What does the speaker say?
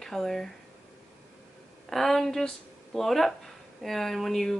Color. And just blow it up. And when you